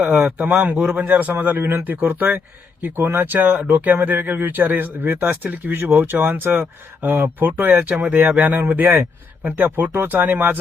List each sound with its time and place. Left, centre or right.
0.0 s speech: right
0.3 s a man's voice: right